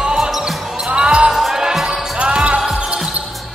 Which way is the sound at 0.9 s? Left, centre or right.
Right.